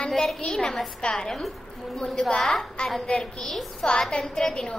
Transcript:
అందరికీ నమస్కారం. ముందుగా అందరికీ స్వాతంత్ర దినోత్సవం.